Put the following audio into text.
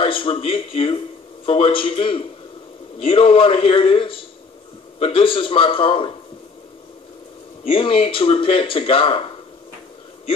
Christ rebuke you for what you do. You don't want to hear this, but this is my calling. You need to repent to God. You